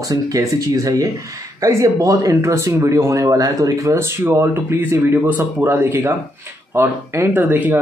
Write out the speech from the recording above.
कैसी चीज़ है ये। गाइस ये बहुत इंटरेस्टिंग वीडियो होने वाला है, तो request you all to please ये वीडियो को सब पूरा देखिएगा और एंड तक देखिएगा।